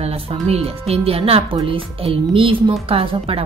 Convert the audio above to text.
las familias. Indianápolis, el mismo caso para